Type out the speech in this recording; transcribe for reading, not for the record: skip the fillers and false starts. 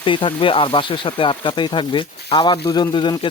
থাকবে আর বাঁশের সাথে আটকাতেই থাকবে। আবার দুজন দুজনকে।